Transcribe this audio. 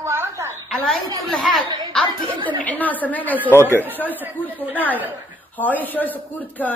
Calaa kulli xaal, abti inta micnaha samaynayso. Social security uu dhahayo hooyo, social security.